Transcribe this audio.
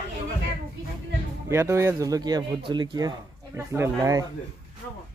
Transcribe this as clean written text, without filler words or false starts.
ইয়াতো ইয়াত জলকীয়া, ভোট জলকীয়া, এইফালে লাই।